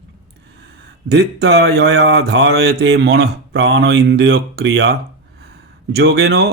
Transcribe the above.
ধৃত্যা যয়া ধারয়তে মনঃ প্রাণ ইন্দ্রিয় ক্রিয়া যোগেন।